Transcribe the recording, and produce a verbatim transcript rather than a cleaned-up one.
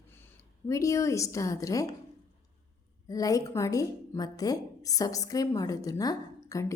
Video ಇಷ್ಟ ಆದರೆ like ಮಾಡಿ ಮತ್ತು ಸಬ್ಸ್ಕ್ರೈಬ್ ಮಾಡೋದನ್ನು ಖಂಡಿತ.